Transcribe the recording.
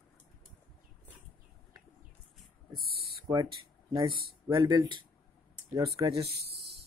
It's quite nice, well built, without scratches.